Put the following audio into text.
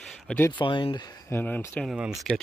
I did find, and I'm standing on a sketchy